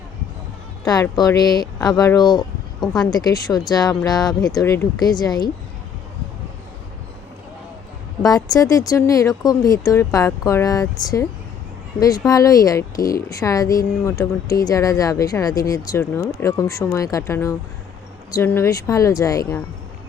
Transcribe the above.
তারপরে আবারও ওখান থেকে সোজা আমরা ভেতরে ঢুকে যাই। বাচ্চাদের জন্য এরকম ভেতরে পার্ক করা আছে, বেশ ভালোই আর কি। সারাদিন মোটামুটি যারা যাবে সারাদিনের জন্য এরকম সময় কাটানোর জন্য বেশ ভালো জায়গা।